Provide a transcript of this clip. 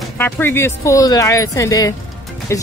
My previous pool that I attended is